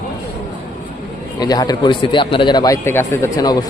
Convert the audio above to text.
এই যে হাটের পরিস্থিতি, আপনারা যারা বাইরে থেকে আসতে চাচ্ছেন অবশ্যই।